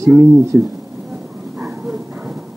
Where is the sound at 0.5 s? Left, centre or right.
Centre.